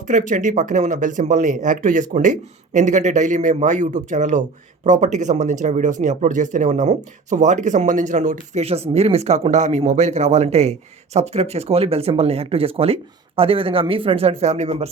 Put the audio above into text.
Subscribe చేయండి, పక్కనే ఉన్న బెల్ సింబల్ని యాక్టివ్ చేసుకోండి. ఎందుకంటే డైలీ మేము మా యూట్యూబ్ ఛానల్లో ప్రాపర్టీకి సంబంధించిన వీడియోస్ని అప్లోడ్ చేస్తూనే ఉన్నాము. సో వాటికి సంబంధించిన నోటిఫికేషన్స్ మీరు మిస్ కాకుండా మీ మొబైల్కి రావాలంటే సబ్స్క్రైబ్ చేసుకోవాలి, బెల్ సింబల్ని యాక్టివ్ చేసుకోవాలి. అదేవిధంగా మీ friends and family members.